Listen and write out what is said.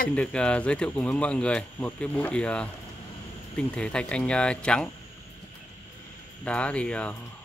Xin được giới thiệu cùng với mọi người một cái bụi tinh thể thạch anh trắng. Đá thì.